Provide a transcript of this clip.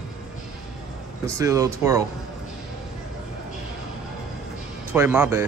Let's see a little twirl. Tway Mabe.